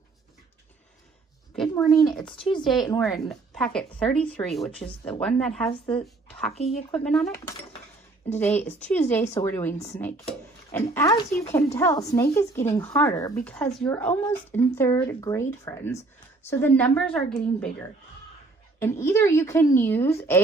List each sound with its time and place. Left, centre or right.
1.5 s a child's voice: centre
5.7 s a woman's voice: left
6.0 s a sound: centre
6.5 s a woman's voice: left
7.1 s speech: centre
8.4 s speech: centre